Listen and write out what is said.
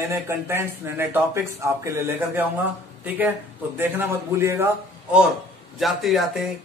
नए नए कंटेंट्स, नए नए टॉपिक्स आपके लिए लेकर के आऊंगा, ठीक है। तो देखना मत भूलिएगा। और जाते जाते।